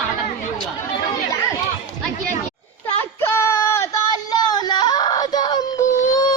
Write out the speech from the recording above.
Takut, tolonglah, tambu.